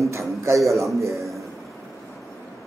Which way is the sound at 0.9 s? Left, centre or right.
Right.